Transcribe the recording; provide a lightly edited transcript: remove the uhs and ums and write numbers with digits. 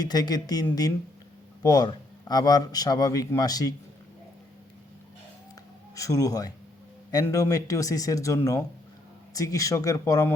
থেকে 3 দিন পর আবার স্বাভাবিক মাসিক শুরু হয়। এন্ডোমেট্রিওসিসের জন্য চিকিৎসকের পরামর্শ।